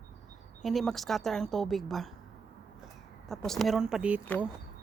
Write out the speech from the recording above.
Hindi mag-scatter ang tubig ba. Tapos meron pa dito.